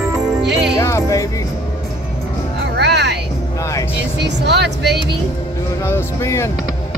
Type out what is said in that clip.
Yay. Good job, baby. All right. Nice. NC Slots, baby. Do another spin.